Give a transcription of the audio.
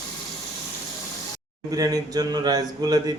বিরিয়ানির জন্য রাইসগুলো দিয়ে।